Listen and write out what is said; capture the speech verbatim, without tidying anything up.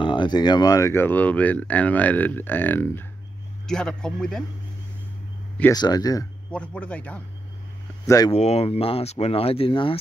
I think I might have got a little bit animated and... Do you have a problem with them? Yes, I do. What, what have they done? They wore a mask when I didn't ask.